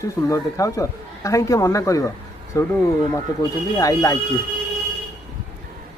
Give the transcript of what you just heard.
ସୁନ୍ଦର ଦେଖାଯାଉଛ, କାହିଁକି ମନା କରିବ? ସେଇଠୁ ମୋତେ କହୁଛନ୍ତି, "I like you."